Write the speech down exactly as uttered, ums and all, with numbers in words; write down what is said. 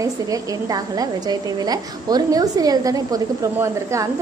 Serial end ஆகலை. விஜய் டிவியில் ஒரு நியூ சீரியல் தானே இப்போதைக்கு ப்ரோமோ வந்திருக்கு. அந்த